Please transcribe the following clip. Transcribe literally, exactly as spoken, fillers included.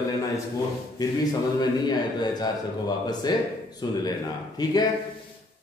लेना इसको, फिर भी समझ में नहीं आए तो H R sir को वापस से सुन लेना, ठीक है।